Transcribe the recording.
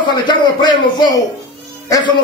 Le echaron spray en los ojos. Eso no.